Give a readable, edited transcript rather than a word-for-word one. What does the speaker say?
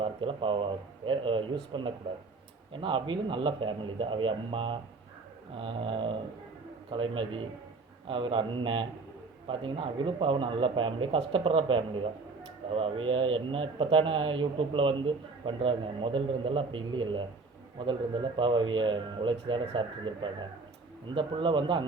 வார்த்தையெல்லாம் பாவம் யூஸ் பண்ணக்கூடாது. ஏன்னா அவிகளும் நல்ல ஃபேமிலி தான். அவிய அம்மா கலைமதி, அவர் அண்ணன் பார்த்தீங்கன்னா அவிகளும் பாவம் நல்ல ஃபேமிலி, கஷ்டப்படுற ஃபேமிலி தான். அவிய என்ன இப்போ தானே யூடியூப்பில் வந்து பண்ணுறாங்க. முதல்ல இருந்தெல்லாம் அப்படி இல்லையில்ல. முதல்ல இருந்தெல்லாம் பாவம் அவிய உழைச்சி தானே சாப்பிட்டு இருந்திருப்பாங்க. இந்த புள்ள வந்து.